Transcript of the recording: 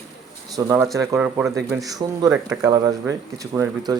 So নাড়াচাড়া করার পরে দেখবেন সুন্দর একটা কালার আসবে কিছুক্ষণের ভিতরে।